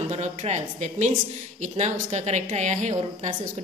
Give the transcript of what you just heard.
Number of trials, that means इतना उसका correct आया है और उतना से उसको।